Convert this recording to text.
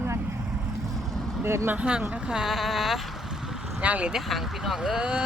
เดินมาห้างนะคะ ย่างเหรียญได้ห่างพี่น้องเอ้